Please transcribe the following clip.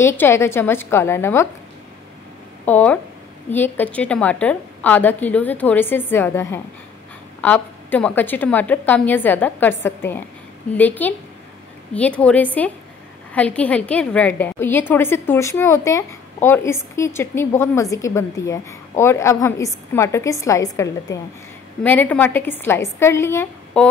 1 चाय का चम्मच काला नमक और ये कच्चे टमाटर आधा किलो से थोड़े से ज़्यादा हैं। आप कच्चे टमाटर कम या ज़्यादा कर सकते हैं, लेकिन ये थोड़े से हल्के हल्के रेड हैं। ये थोड़े से तुर्श में होते हैं और इसकी चटनी बहुत मज़े की बनती है। और अब हम इस टमाटर के स्लाइस कर लेते हैं। मैंने टमाटर की स्लाइस कर ली है। और